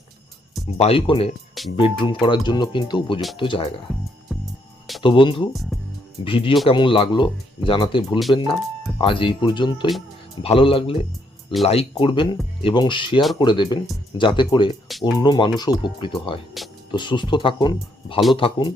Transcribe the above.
বায়ুকোণে bedroom করার জন্য কিন্তু উপযুক্ত জায়গা। তো বন্ধু, ভিডিও কেমন লাগলো জানাতে ভুলবেন না। আজ এই পর্যন্তই। ভালো লাগলে লাইক করবেন এবং শেয়ার করে দেবেন, যাতে করে অন্য মানুষও উপকৃত হয়। তো সুস্থ থাকুন, ভালো থাকুন।